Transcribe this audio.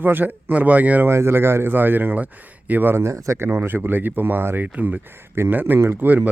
പക്ഷേ നിർഭാഗ്യകരമായ ചില സാഹചര്യങ്ങൾ ഈ പറഞ്ഞ സെക്കൻഡ് ഓണർഷിപ്പിലേക്ക് ഇപ്പോൾ മാറിയിട്ടുണ്ട്. പിന്നെ നിങ്ങൾക്ക് വരുമ്പോൾ.